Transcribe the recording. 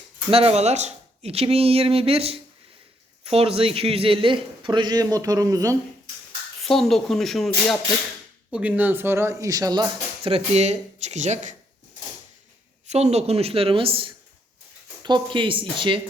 Merhabalar. 2021 Forza 250 proje motorumuzun son dokunuşumuzu yaptık. Bugünden sonra inşallah trafiğe çıkacak. Son dokunuşlarımız top case içi.